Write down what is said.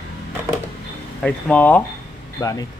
ហើយថ្មបាទនេះ។